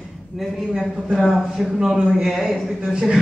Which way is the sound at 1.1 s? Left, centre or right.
Centre.